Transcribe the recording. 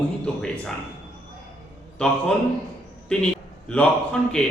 মোহিত হয়ে যান। তখন তিনি লক্ষ্মণকে।